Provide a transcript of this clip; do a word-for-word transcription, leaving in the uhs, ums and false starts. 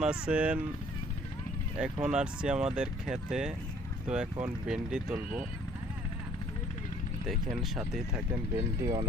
আছেন? এখন আসছি আমাদের খেতে, তো এখন ভেন্ডি তুলবো। দেখেন, সাথেই থাকেন। ভেন্ডি অনেক।